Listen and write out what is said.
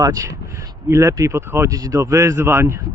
i lepiej podchodzić do wyzwań.